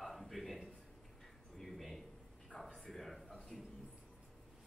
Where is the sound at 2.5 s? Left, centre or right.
Left.